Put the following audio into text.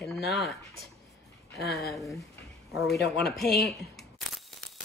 Cannot, or we don't want to paint.